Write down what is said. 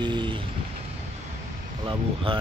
Pelabuhan.